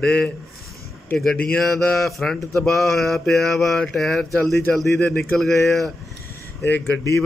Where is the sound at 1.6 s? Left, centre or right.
Centre.